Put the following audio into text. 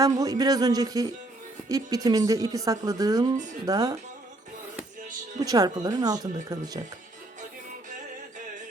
Ben bu biraz önceki ip bitiminde ipi sakladığımda bu çarpıların altında kalacak.